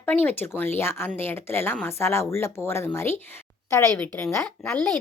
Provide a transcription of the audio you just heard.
பண்ணி வச்சுருக்கோம் இல்லையா, அந்த இடத்துலலாம் மசாலா உள்ளே போகிறது மாதிரி தடவி விட்டுருங்க. நல்லா.